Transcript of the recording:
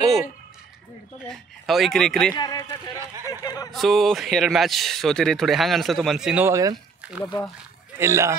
O how ಇಕ್ರಿ ಇಕ್ರಿ. So ಎರಡು match ಸೋತಿರಿ, ಥೋಡೆ ಹ್ಯಾಂಗೆ ಅನ್ಸತ್ತು ಮನ್ಸಿಗೆ? ನೋವಾಗದ? ಇಲ್ಲಪ್ಪ. ಇಲ್ಲ.